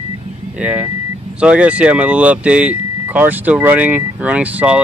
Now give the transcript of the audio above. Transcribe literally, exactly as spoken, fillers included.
Yeah. So I guess, yeah, my little update. Car's still running, running solid.